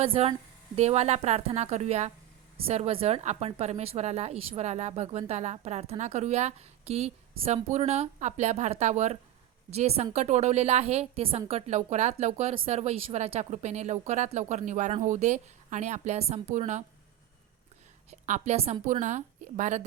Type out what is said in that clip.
सर्वजण देवाला प्रार्थना करूया. सर्वजण आपण परमेश्वराला, ईश्वराला, भगवंताला प्रार्थना करूया की संपूर्ण आपल्या भारतावर जे संकट ओढवलेलं आहे ते संकट लवकरात लवकर सर्व ईश्वराच्या कृपेने लवकरात लवकर निवारण होऊ दे आणि आपल्या संपूर्ण भारत.